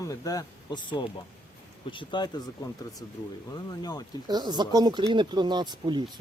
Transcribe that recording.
Іде особа. Почитайте закон 32, вони на нього тільки Закон України про Нацполіцію.